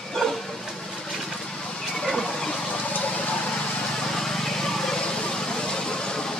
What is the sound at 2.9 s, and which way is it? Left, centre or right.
Vehicle, left.